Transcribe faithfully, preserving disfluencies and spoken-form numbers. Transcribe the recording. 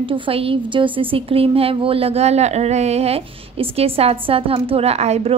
To five जो CC cream है वो लगा रहे हैं। इसके साथ साथ हम थोड़ा आईब्रो।